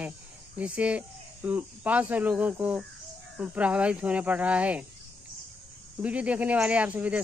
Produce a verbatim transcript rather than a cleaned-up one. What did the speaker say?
जिससे पाँच सौ लोगों को प्रभावित होना पड़ रहा है। वीडियो देखने वाले आप सभी।